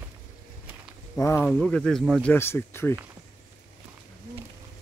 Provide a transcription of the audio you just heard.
Wow, look at this majestic tree.